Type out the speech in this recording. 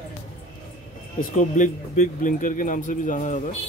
इसको big blinker के नाम से भी जाना जाता है।